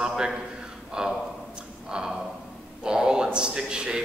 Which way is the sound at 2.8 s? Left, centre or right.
Centre.